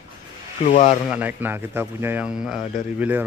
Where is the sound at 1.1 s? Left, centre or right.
Centre.